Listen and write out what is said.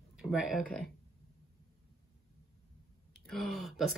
Right, okay. That's